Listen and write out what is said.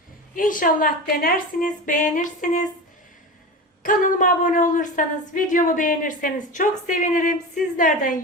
İnşallah denersiniz, beğenirsiniz. Kanalıma abone olursanız, videomu beğenirseniz çok sevinirim. Sizlerden